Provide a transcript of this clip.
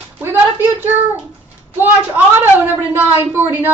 We've got a Future Watch Auto, number 949.